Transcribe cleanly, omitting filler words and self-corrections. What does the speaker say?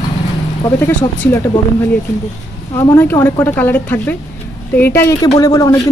কবে থেকে শখ ছিল একটা বোগেনভেলিয়া কিনবো। আমার মনে হয় কি অনেক কটা কালারের থাকবে, তো এটাই একে বলে বলে অনেকদিন।